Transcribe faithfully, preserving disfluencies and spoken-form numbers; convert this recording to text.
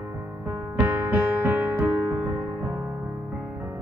(no speech)